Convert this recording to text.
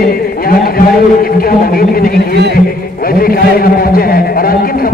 यहाँ खिलाड़ी जिनकी हम उम्मीद भी नहीं किए थे वैसे खिलाड़ी यहाँ पहुंचे हैं और अंतिम।